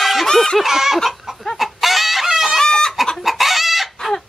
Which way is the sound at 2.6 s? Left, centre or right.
Left.